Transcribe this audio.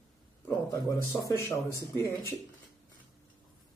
Pronto, agora é só fechar o recipiente.